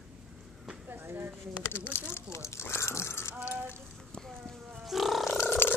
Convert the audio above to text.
What's that for? This is for.